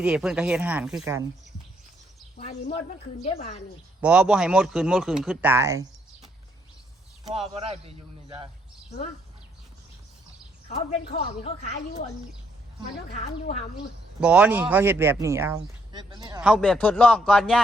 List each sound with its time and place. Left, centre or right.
0.0 s speech: centre
2.4 s a woman's voice: centre
4.0 s speech: centre
7.3 s a man's voice: centre
11.1 s a woman's voice: centre
14.2 s speech: centre